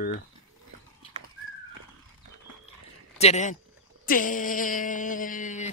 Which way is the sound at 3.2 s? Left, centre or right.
Centre.